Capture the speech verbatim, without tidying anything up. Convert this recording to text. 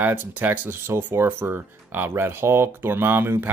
Some text so far for uh, Red Hulk, Dormammu.